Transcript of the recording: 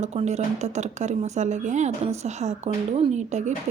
ಮಾಡ್ಕೊಂಡಿರೋಂಥ ತರಕಾರಿ ಮಸಾಲೆಗೆ ಅದನ್ನು ಸಹ ಹಾಕ್ಕೊಂಡು ನೀಟಾಗಿ.